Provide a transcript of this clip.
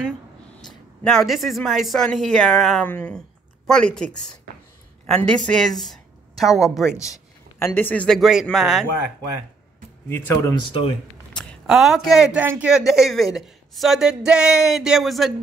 Now, this is my son here, politics. And this is Tower Bridge. And this is the great man. Why? You tell them the story. Okay, thank you, David. So the day there was a